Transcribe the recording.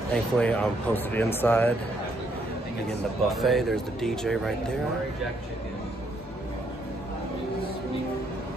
Thankfully, I'm posted inside. Begin the buffet. There's the DJ right there.